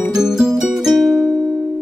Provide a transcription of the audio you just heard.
(no speech)